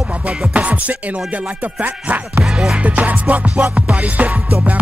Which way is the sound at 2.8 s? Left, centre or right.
Right.